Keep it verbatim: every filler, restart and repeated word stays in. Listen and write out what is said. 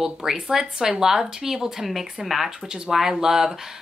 Bracelets. So I love to be able to mix and match, which is why I love